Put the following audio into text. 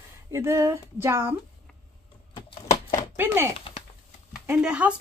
ഇത് ജാം. പിന്നെ എന്റെ.